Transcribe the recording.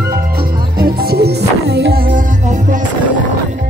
Eci sayang, ompong sayang.